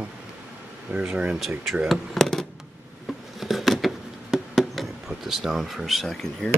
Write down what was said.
There's our intake trap. Let me put this down for a second here.